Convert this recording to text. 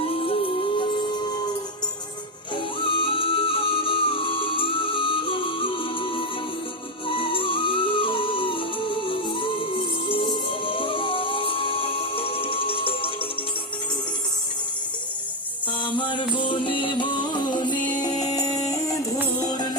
আমার বনে বনে।